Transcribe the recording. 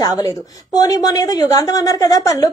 చావలేదు. పోనీ మొన్న ఏదో యుగాంతం అన్నారు కదా, పనిలో.